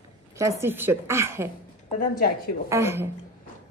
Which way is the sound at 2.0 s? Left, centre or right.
Left.